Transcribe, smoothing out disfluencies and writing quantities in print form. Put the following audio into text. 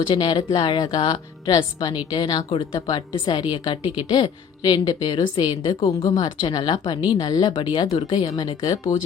பூஜை நேரத்துல அழகா ட்ரெஸ் பண்ணிட்டு நான் கொடுத்த பட்டு சாரியை கட்டிக்கிட்டு ரெண்டு பேரும் சேர்ந்து குங்கும அர்ச்சனைலாம் பண்ணி நல்லபடியா துர்க்கை அம்மனுக்கு பூஜை.